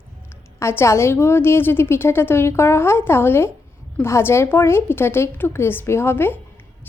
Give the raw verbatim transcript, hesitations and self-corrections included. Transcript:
আর চালের গুঁড়ো দিয়ে যদি পিঠাটা তৈরি করা হয় তাহলে ভাজার পরে পিঠাটা একটু ক্রিস্পি হবে।